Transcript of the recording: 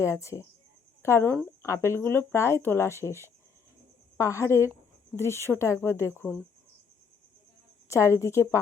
আছে, কারণ আপেলগুলো প্রায় তোলা শেষ। পাহাড়ের দৃশ্যটা একবার দেখুন, চারিদিকে।